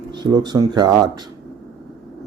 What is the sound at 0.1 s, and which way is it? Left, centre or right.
Speech, centre.